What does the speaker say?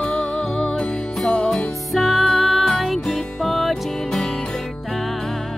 Só o sangue pode libertar.